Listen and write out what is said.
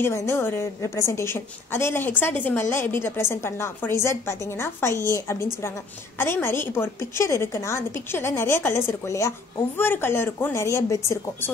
இது வந்து ஒரு ரெப்ரசன்டேஷன். அதே இல்லை ஹெக்ஸாடெசிமலில் எப்படி ரெப்ரசென்ட் பண்ணலாம்? ஃபார் இசட் பார்த்தீங்கன்னா 5A அப்படின்னு சொல்கிறாங்க. அதே மாதிரி இப்போ ஒரு பிக்சர் இருக்குன்னா அந்த பிக்சரில் நிறைய கலர்ஸ் இருக்கும் இல்லையா? ஒவ்வொரு கலருக்கும் நிறைய பிட்ஸ் இருக்கும். ஸோ